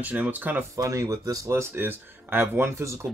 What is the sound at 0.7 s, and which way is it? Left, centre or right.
Speech, right.